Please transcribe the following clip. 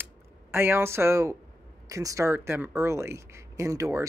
I also can start them early indoors.